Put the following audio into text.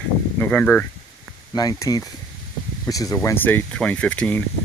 November 19th, which is a Wednesday, 2015.